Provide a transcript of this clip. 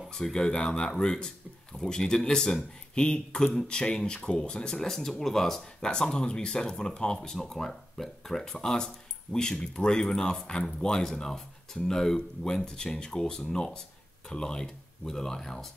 To go down that route. Unfortunately, he didn't listen. He couldn't change course. And it's a lesson to all of us that sometimes we set off on a path which is not quite correct for us. We should be brave enough and wise enough to know when to change course and not collide with a lighthouse.